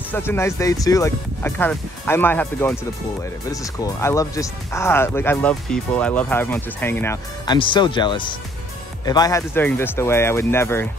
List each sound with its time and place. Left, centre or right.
0.1 s speech: centre